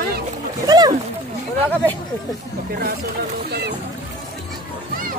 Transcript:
Teka lang. Wala kami. Piraso na.